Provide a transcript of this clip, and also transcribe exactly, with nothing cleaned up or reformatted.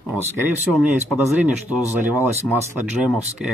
Вот, скорее всего, у меня есть подозрение, что заливалось масло джемовское.